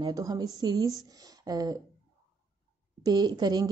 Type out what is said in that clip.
है। तो हम इस सीरीज़ पे करेंगे।